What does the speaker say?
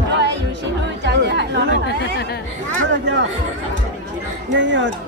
Yus sib hlub cas ces hais los.